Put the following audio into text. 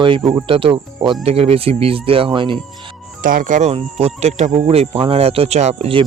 এই পুকুরটা তো অর্ধেকের বেশি বীজ দেওয়া হয়নি, তার কারণ প্রত্যেকটা পুকুরেই পানার এত চাপ যে।